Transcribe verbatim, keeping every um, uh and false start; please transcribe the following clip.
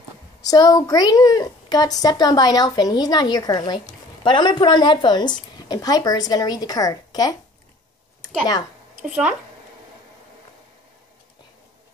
So Graydon got stepped on by an elephant. He's not here currently. But I'm going to put on the headphones, and Piper is going to read the card, okay? Okay. Now. It's on?